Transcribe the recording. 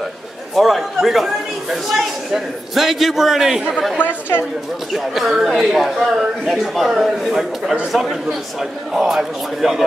All right, we got. Thank you, Bernie. I have a question. Next month. I was up in Riverside. Oh, I wish you could be there.